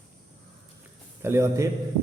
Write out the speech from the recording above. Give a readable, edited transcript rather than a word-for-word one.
তাহলে অতএব।